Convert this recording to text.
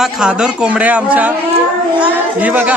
खादर कोंबड्या आमच्या, ही बघा.